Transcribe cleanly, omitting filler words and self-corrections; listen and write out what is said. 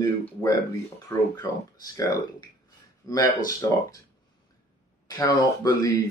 New Webley ProComp skeletal, metal stocked. Cannot believe